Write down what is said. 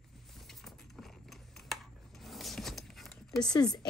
This is